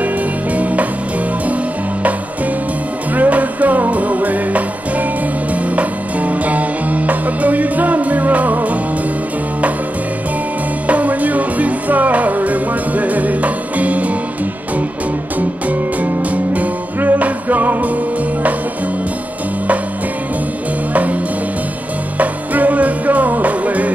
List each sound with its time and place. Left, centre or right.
0.6 s music: right
3.2 s music: right
10.9 s music: right
16.0 s music: right
20.9 s music: right
22.2 s music: right